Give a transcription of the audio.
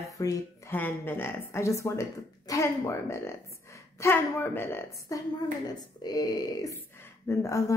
Every 10 minutes. I just wanted 10 more minutes, 10 more minutes, 10 more minutes, please. Then the alarm.